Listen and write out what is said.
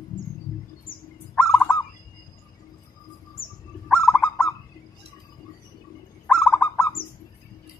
(no speech)